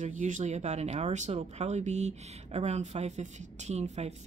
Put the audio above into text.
They're usually about an hour, so it'll probably be around 5:15, 5:30.